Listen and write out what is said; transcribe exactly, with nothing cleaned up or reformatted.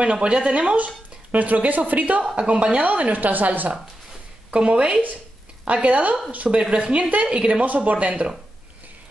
Bueno, pues ya tenemos nuestro queso frito acompañado de nuestra salsa. Como veis, ha quedado súper crujiente y cremoso por dentro.